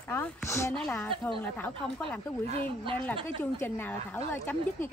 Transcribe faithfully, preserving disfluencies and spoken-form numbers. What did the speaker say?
Đó, nên nó là thường là Thảo không có làm cái quỹ riêng, nên là cái chương trình nào là Thảo chấm dứt ngay.